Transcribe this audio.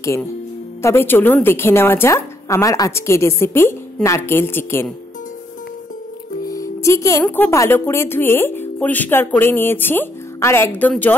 তবে চলুন দেখে নেওয়া যাক আমার আজকের রেসিপি নারকেল চিকেন। চিকেন খুব ভালো করে ধুয়ে পরিষ্কার করে নিয়েছি আর একদম জল।